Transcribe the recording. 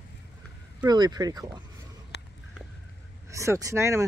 Really pretty cool. So tonight I'm